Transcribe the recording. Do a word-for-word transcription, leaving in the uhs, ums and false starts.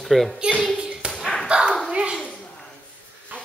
Crib. Getting.